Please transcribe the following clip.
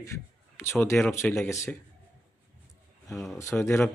Saudi আরব চলে গেছে। Saudi আরব।